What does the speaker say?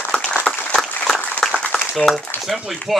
So, simply put,